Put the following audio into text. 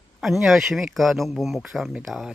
안녕하십니까, 농부 목사입니다.